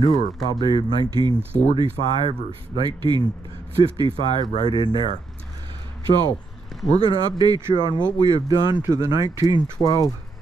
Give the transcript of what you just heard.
Newer, probably 1945 or 1955, right in there. So we're going to update you on what we have done to the 1912